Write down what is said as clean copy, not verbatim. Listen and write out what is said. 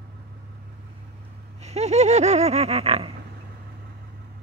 (no speech)